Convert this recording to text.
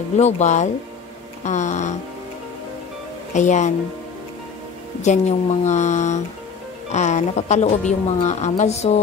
Global. Ayan. Diyan yung mga napapaloob yung mga Amazon.